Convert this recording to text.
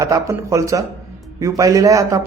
आता आपण हॉलचा व्ह्यू पाहिलेला आहे. आता.